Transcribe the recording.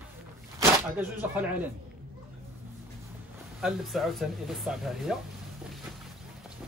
هذا جوج اخو العالمي. اللبسه عاوتاني اللي صعبها هي.